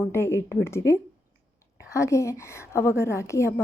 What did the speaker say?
ಇಟ್ಬಿಡ್ತೀವಿ. ಹಾಗೆ ಆವಾಗ ರಾಖಿ ಹಬ್ಬ.